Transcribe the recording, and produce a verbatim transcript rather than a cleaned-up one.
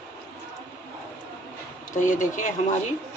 तो ये देखिए हमारी।